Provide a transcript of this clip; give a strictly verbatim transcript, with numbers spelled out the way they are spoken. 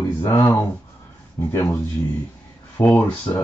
Colisão, em termos de força.